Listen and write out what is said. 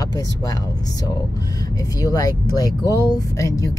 as well. So if you like play golf and you